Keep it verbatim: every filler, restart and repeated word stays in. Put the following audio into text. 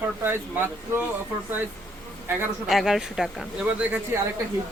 Offer price, মাত্র offer price এগারোশো টাকা। এগারোশো টাকা। এবার দেখাচ্ছি আরেকটা হিট।